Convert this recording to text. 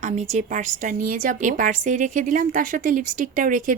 আমি যে পার্সটা নিয়ে যাব এই পার্সেই রেখে দিলাম, তার সাথে লিপস্টিকটাও রেখে।